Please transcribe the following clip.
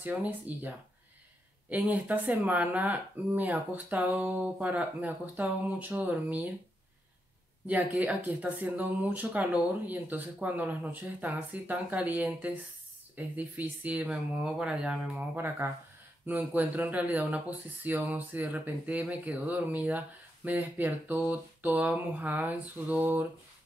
Y ya. En esta semana me ha costado mucho dormir, ya que aquí está haciendo mucho calor y entonces cuando las noches están así tan calientes es difícil, me muevo para allá, me muevo para acá, no encuentro en realidad una posición, o si de repente me quedo dormida, me despierto toda mojada en sudor.